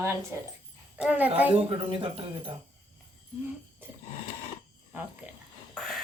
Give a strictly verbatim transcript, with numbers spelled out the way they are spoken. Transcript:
കാണിച്ചു തരാം. അത് നോക്കട്ടെ, ഉണ്ണി തട്ടരുത് കേട്ടോ. ഓക്കെ.